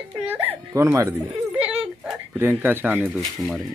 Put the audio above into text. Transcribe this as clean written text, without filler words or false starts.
कौन मार दिया? प्रियंका शाह ने तो उसको मारेंगे।